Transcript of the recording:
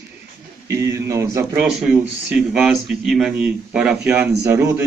І, но, запрошую всіх вас від імені парафіян Заруди.